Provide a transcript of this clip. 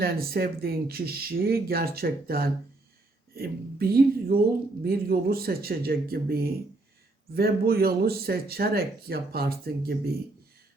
Sevdiğin kişi gerçekten bir yolu seçecek gibi ve bu yolu seçerek yaparsın gibi.